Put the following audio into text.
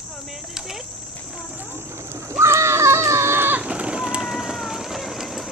How Amanda did?